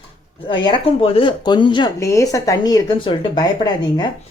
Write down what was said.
இறக்கும்போது கொஞ்சம் லேசாக தண்ணி இருக்குன்னு சொல்லிட்டு பயப்படாதீங்க.